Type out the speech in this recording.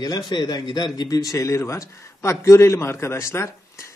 Gelen F'den gider gibi şeyleri var. Bak görelim arkadaşlar.